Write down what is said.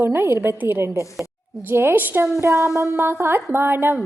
22. ஜேஷ்டம் ராமம் மகாத்மானம்.